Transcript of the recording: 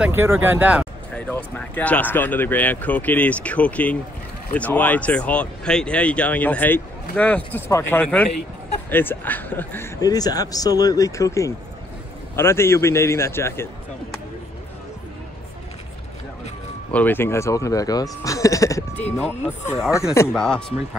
St Kilda are going down. Just got into the ground, cook. It is cooking. It's way too hot. Pete, how are you going in the heat? Yeah, just about coping. It is absolutely cooking. I don't think you'll be needing that jacket. What do we think they're talking about, guys? Not a clue. I reckon they're talking about us. I'm really